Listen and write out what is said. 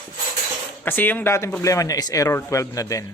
Kasi yung dating problema niya is error 12 na din.